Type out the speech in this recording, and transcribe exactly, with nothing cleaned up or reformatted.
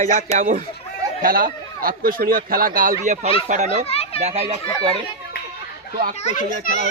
যাক কেমন খেলা, আকর্ষণীয় খেলা, গাল দিয়ে ফানুস ফাটানো, দেখাই যাক কি করে। তো আকর্ষণীয় খেলা।